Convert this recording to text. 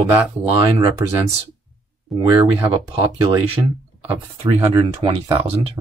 That line represents where we have a population of 320,000.